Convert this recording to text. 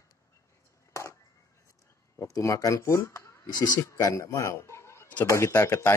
Waktu makan pun disisihkan, tidak mau. Coba kita.